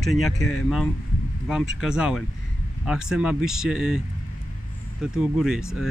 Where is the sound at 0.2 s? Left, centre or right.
Left.